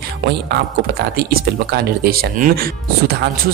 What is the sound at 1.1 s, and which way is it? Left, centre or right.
Speech, right.